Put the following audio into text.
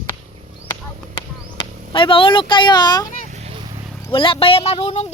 Ay, mahulog kayo ha. Wala ba yan marunong?